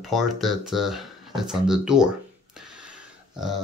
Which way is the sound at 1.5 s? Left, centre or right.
Centre.